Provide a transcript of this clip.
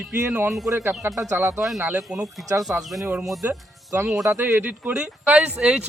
VPN on করে ক্যাপকাটটা চালাতে হয়, নালে কোনো ফিচার্স আসবে না ওর মধ্যে। তো আমি ওটাতেই এডিট করি। গাইস, এই।